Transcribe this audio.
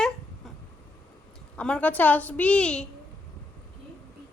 আমার কাছে আসবি?